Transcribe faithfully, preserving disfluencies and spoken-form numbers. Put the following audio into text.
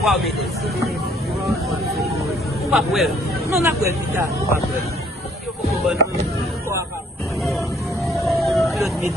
Wow, Mendes. Ou pa kwè l. Non, n ap wè l pita. Ou pa kwè l. Yo poko ban nou. Kò a pa. Claude.